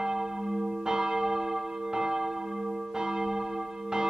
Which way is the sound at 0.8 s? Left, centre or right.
Centre.